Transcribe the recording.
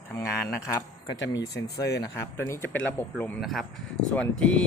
ทำงานนะครับ ก็จะมีเซ็นเซอร์นะครับ ตัวนี้จะเป็นระบบลมนะครับ ส่วนที่